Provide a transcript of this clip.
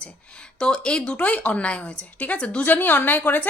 তো এই দুটোই অন্যায় হয়েছে, ঠিক আছে? দুজনই অন্যায় করেছে।